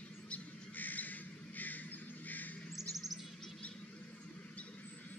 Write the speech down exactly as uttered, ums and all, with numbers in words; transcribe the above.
(no speech)